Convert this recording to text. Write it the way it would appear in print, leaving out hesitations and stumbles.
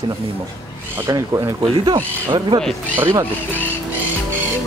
Los mimos. Acá en el cuellito. A ver, arrímate, arrímate.